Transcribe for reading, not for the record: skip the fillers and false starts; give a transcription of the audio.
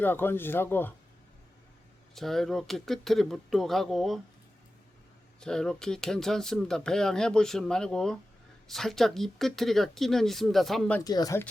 건실하고, 자, 이렇게 끝트리 묻도 가고, 자, 이렇게 괜찮습니다. 배양해 보실 만하고 살짝 잎 끝트리가 끼는 있습니다. 산반끼가 살짝.